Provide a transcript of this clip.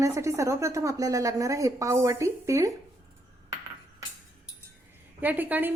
यासाठी सर्वप्रथम आपल्याला लागणार आहे पाव वाटी तीळ. या ठिकाणी.